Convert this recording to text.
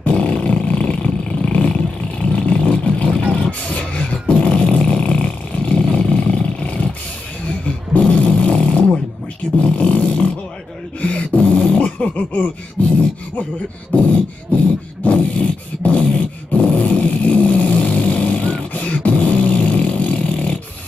Ой, мамочки. Ой, ой.